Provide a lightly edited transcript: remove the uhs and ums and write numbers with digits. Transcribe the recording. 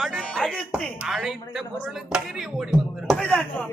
அடுத்து அழைத்த பொருளுக்கு நீ ஓடி வந்திருக்க. உண்மைதான் சுவாமி.